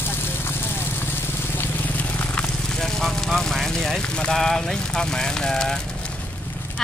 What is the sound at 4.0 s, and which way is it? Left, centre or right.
Speech, left.